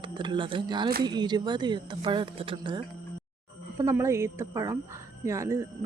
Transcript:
എടുത്തിട്ടുള്ളത്. ഞാനൊരു 20 ഈത്തപ്പഴം എടുത്തിട്ടുണ്ട്. അപ്പോൾ നമ്മൾ ഈത്തപ്പഴം ഞാൻ